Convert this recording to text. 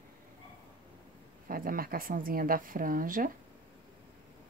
Faz a marcaçãozinha da franja.